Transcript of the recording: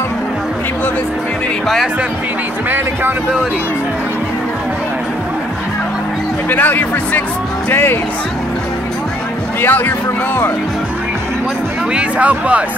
People of this community by SFPD. Demand accountability. We've been out here for 6 days. Be out here for more. Please help us.